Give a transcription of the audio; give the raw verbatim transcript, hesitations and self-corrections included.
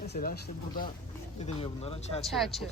Mesela işte burada ne deniyor bunlara? Çerçeve. Çerçeve.